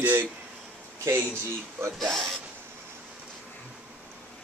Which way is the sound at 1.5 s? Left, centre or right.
Right.